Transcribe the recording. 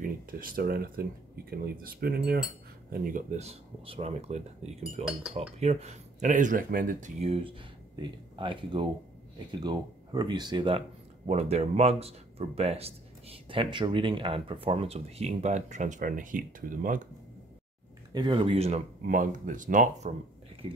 You need to stir anything, you can leave the spoon in there, and you got this little ceramic lid that you can put on the top here. And it is recommended to use the Ikago, however you say that, one of their mugs for best temperature reading and performance of the heating pad, transferring the heat to the mug. If you're going to be using a mug that's not from